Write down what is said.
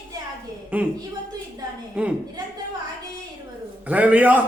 ಇದ್ದ ಹಾಗೆ ಇವತ್ತು ಇದ್ದಾನೆ, ನಿರಂತರವೂ ಹಾಗೆಯೇ ಇರುವರು. హల్లెలూయా.